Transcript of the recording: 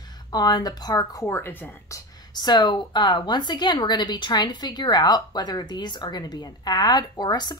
On the parkour event. So once again, we're going to be trying to figure out whether these are going to be an add or a subtraction.